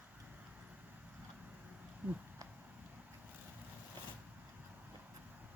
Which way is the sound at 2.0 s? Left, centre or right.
Right.